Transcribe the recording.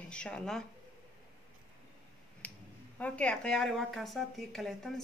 Insha Allah. Okay, akhyaari, waa kaasaa tii kaleetana.